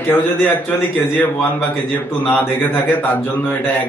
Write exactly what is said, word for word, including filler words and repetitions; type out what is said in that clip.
কেউ যদি actually KGF one বা কেজিএফ টু না দেখে থাকে, তার জন্য এটা।